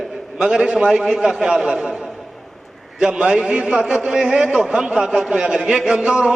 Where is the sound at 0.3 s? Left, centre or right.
Centre.